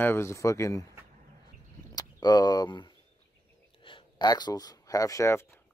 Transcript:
Have is the fucking axles, half shaft.